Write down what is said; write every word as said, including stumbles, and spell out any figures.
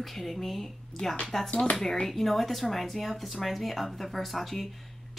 You kidding me? Yeah, that smells very, you know what this reminds me of? This reminds me of the Versace.